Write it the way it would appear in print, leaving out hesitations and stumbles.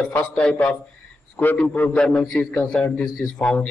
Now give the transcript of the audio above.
The first type of court imposed dormancy is concerned, this is found